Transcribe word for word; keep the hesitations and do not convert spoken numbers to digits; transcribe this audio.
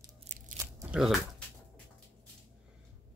Questa cosa qua.